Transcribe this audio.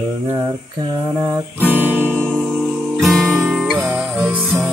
Dengarkan aku, wahai.